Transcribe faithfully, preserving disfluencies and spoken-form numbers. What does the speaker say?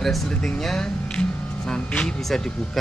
Resletingnya nanti bisa dibuka.